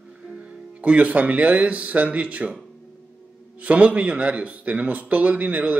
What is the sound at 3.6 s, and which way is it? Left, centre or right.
Speech, right.